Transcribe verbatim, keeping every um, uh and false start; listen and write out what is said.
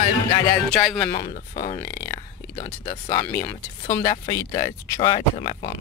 My dad's driving, my mom on the phone, and yeah, we going to the swap meet. I'm going to film that for you guys. Try to my phone.